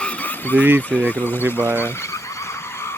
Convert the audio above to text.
Дивіться, як розгрібає.